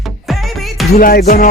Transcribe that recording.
July Gana.